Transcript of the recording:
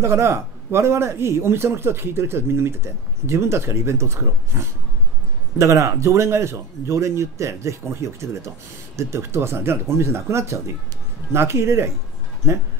だから我々いいお店の人たち、聞いてる人たちみんな見てて、自分たちからイベントを作ろう。だから常連がいるでしょ。常連に言って、ぜひこの日を来てくれと。絶対吹っ飛ばさない。じゃないとこの店なくなっちゃうでいい。泣き入れりゃいい。ね。